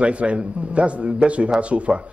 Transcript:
99. That's the best we've had so far.